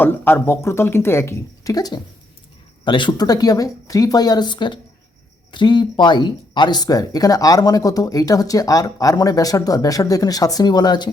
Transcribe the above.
আর বক্রতল কিন্তু একই, ঠিক আছে? তাহলে সূত্রটা কী হবে? 3 pi r square, 3 pi r square। এখানে আর মানে কত? এইটা হচ্ছে আর, আর মানে ব্যাসার্ধ, আর ব্যাসার্ধ এখানে 7 সেমি বলা আছে।